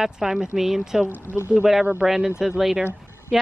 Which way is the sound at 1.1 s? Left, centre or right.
Right.